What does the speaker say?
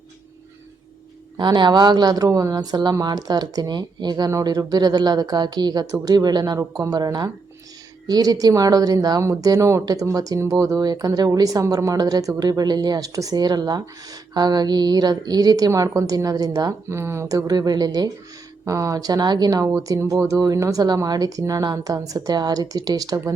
ನಾನು ಯಾವಾಗಲಾದರೂ ಒಂದೊಂದು ಸಲ ಮಾಡ್ತಾ ಇರ್ತೀನಿ. ಈಗ ನೋಡಿ, ರುಬ್ಬಿರೋದೆಲ್ಲ ಅದಕ್ಕೆ ಹಾಕಿ ಈಗ ತೊಗರಿ ಬೇಳೆನ ರುಬ್ಕೊಂಬರೋಣ. ಈ ರೀತಿ ಮಾಡೋದ್ರಿಂದ ಮುದ್ದೆನೂ ಹೊಟ್ಟೆ ತುಂಬ ತಿನ್ಬೋದು. ಯಾಕಂದರೆ ಹುಳಿ ಸಾಂಬಾರು ಮಾಡಿದ್ರೆ ತೊಗರಿ ಬೇಳೆಲಿ ಅಷ್ಟು ಸೇರಲ್ಲ. ಹಾಗಾಗಿ ಈ ರೀತಿ ಮಾಡ್ಕೊಂಡು ತಿನ್ನೋದ್ರಿಂದ ತೊಗರಿ ಬೇಳೆಲಿ ಚೆನ್ನಾಗಿ ನಾವು ತಿನ್ಬೋದು. ಇನ್ನೊಂದು ಸಲ ಮಾಡಿ ತಿನ್ನೋಣ ಅಂತ ಅನಿಸುತ್ತೆ, ಆ ರೀತಿ ಟೇಸ್ಟಾಗಿ.